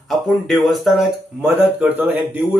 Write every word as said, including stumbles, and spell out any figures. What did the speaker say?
आपूण देवस्थानाक मदत करतलो, हें देवूळ.